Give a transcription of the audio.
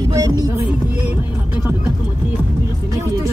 Boye midi ye.